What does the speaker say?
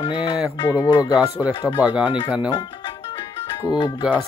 অনেক বড় বড় গাছর একটা বাগান, এখানেও খুব গাছ।